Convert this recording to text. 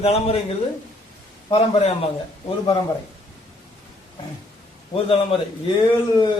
தலைமுறைங்கிறது பரம்பரையாம்பாங்க. ஒரு பரம்பரை, ஒரு தலைமுறை 7.